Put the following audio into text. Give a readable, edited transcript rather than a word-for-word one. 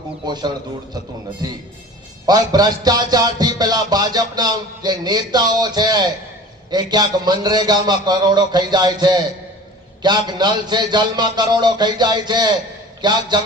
કુપોષણ દૂર થતું નથી. પણ ભ્રષ્ટાચારથી પેલા ભાજપના જે નેતાઓ છે એ ક્યાંક મનરેગામાં કરોડો ખાઈ જાય છે, ક્યાંક નલ સે જલમાં કરોડો ખાઈ જાય છે, ક્યાંક.